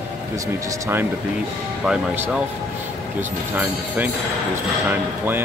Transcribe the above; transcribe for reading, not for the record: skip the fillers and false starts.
Gives me just time to be by myself, gives me time to think, gives me time to plan.